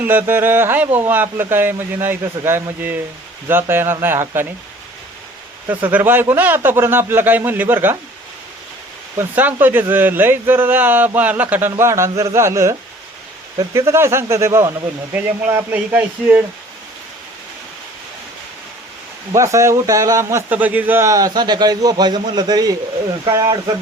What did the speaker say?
म्हणलं तर हाय बाबा आपलं काय म्हणजे नाही तसं काय म्हणजे जाता येणार नाही हक्काने. तसं तर बायको नाही आतापर्यंत आपल्याला काय म्हणली बरं का, पण सांगतोय त्याचं लय जर लखाटान बाणान जर झालं तर त्याचं काय सांगतात ते भावानं बोलणं. त्याच्यामुळं आपलं ही काय शेड बसाय उठायला मस्त पैकी संध्याकाळी झोपायचं म्हणलं तरी काय अडचण.